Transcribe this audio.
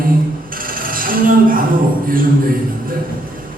3년 반으로 예정되어 있는데.